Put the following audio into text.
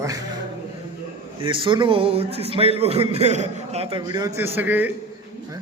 हे सोनू भाऊची स्माईल बघून आता व्हिडिओचे सगळे.